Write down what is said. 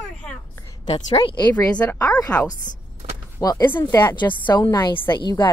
House. That's right. Avrie is at our house. Well, isn't that just so nice that you got